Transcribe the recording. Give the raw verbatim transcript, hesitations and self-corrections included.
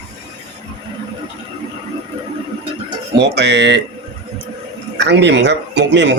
หมกไอ้ ข้างมิ่มครับหมกมิ่ม